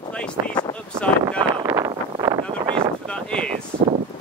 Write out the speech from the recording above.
Place these upside down. Now the reason for that is